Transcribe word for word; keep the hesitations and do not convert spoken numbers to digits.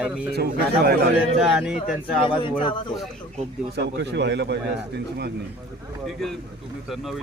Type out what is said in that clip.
मी नाना पटोलेंचा आणि त्यांचा आवाज ओळखतो खूप दिवसापासून. चौकशी व्हायला पाहिजे अशी त्यांची मागणी आहे. ठीक आहे, तुम्ही त्यांना.